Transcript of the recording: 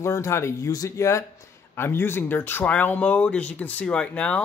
Learned how to use it yet. I'm using their trial mode, as you can see right now.